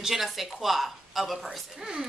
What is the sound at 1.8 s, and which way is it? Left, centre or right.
Speech, centre.